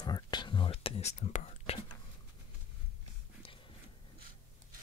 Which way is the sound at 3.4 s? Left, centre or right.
Centre.